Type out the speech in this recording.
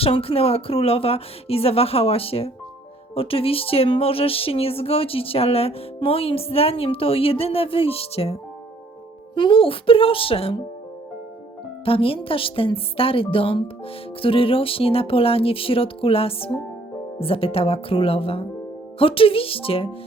Chrząknęła królowa i zawahała się. Oczywiście możesz się nie zgodzić, ale moim zdaniem to jedyne wyjście. Mów, proszę. Pamiętasz ten stary dąb, który rośnie na polanie w środku lasu? Zapytała królowa. Oczywiście.